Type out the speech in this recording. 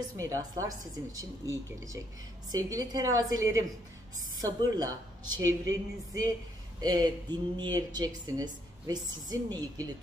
Miraslar sizin için iyi gelecek. Sevgili terazilerim, sabırla çevrenizi dinleyeceksiniz ve sizinle ilgili.